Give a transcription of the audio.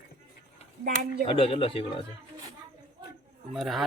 અડો કેટલો શીકડો છે? મારે.